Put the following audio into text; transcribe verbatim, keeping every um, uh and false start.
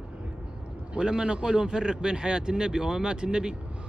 ولما نقول ونفرق بين حياة النبي وممات النبي.